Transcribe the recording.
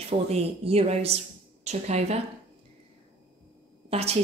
Before the Euros took over. That